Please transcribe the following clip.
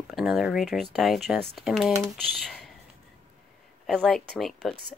Another Reader's Digest image. I like to make books.